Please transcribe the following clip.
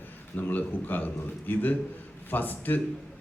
നമ്മൾ ഹുക്കാകുന്നത്. ഇത് ഫസ്റ്റ്.